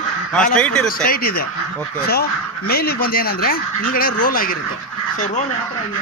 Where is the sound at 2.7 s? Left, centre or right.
Left.